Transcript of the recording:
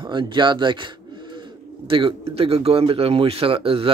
Dziadek tego gołębia to mój.